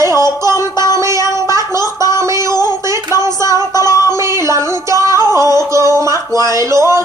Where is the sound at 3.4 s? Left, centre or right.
Right.